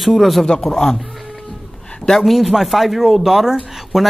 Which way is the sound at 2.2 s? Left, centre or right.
Centre.